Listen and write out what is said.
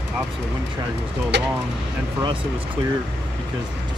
Opposite wind strategy was go long, and for us it was clear because just